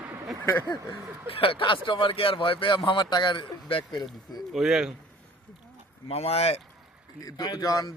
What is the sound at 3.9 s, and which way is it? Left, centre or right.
Speech, left.